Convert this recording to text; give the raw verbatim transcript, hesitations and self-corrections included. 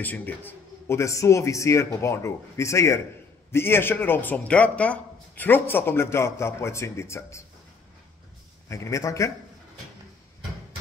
Syndigt. Och det är så vi ser på barndop. Vi säger, vi erkänner dem som döpta trots att de blev döpta på ett syndigt sätt. Hänger ni med tanken?